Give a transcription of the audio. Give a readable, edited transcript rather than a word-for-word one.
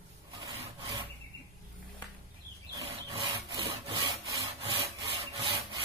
(no speech)